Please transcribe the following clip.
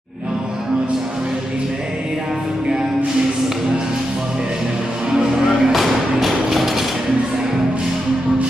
Know how much I really made, I forgot. It's a lot. Fuck that, never mind what I got.